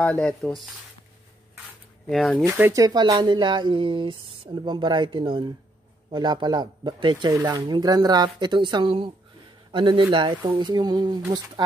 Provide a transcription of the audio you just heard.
Lettuce. Ayan. Yung pechay pala nila is, ano bang variety nun? Wala pala. Pechay lang. Yung Grand Wrap, itong isang, ano nila, itong yung